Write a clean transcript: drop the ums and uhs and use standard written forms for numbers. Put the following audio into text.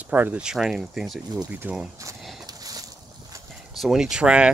Part of the training and things that you will be doing. So any trash.